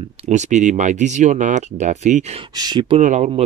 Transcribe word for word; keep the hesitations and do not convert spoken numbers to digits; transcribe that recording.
un spirit mai vizionar de a fi și până la urmă.